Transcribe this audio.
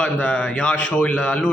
இந்த யாஷோ இல்லை அல்லு.